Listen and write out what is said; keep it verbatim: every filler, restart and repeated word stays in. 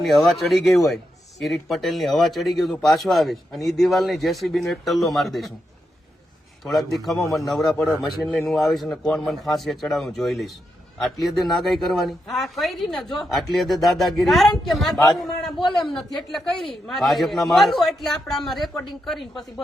ની હવા ચડી ગઈ હોય, કિરીટ પટેલની હવા ચડી ગઈ, હું પાછો આવીશ અને એ દિવાલની જેસીબી નો એક ટલ્લો મારી દઈશ. હું થોડાક દી ખમો, મને નવરા પડે, મશીન લઈને હું આવીશ અને કોણ મને ફાંસીએ ચડાવું જોઈ લઈશ. આટલી હદે નાગાઈ કરવાની? હા, કઈરી ને જો. આટલી હદે દાદાગીરી? કારણ કે મારા ભાજ- માણા બોલે એમ નથી એટલે કઈરી. મારે ભાજપના માણસ- બોલવું એટલે આપણામાં રેકોર્ડિંગ કરીને પછી.